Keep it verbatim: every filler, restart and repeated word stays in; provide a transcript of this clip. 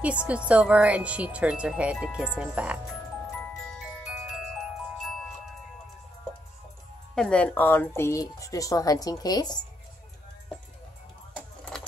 He scoots over and she turns her head to kiss him back. And then on the traditional hunting case,